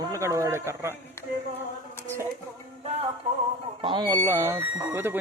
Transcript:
గుడ్ల కాడ వాడే కర్ర. పాము వల్ల పోతే.